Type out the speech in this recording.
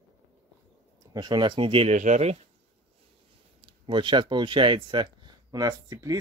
Потому что у нас неделя жары. Вот сейчас получается у нас в теплице.